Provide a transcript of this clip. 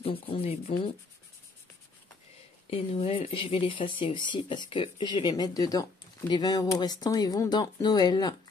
Donc on est bon. Et Noël, je vais l'effacer aussi parce que je vais mettre dedans les 20 euros restants, ils vont dans Noël.